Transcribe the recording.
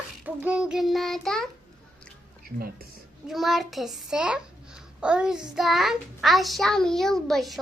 Bugün günlerden Cumartesi. Cumartesi. O yüzden akşam yılbaşı.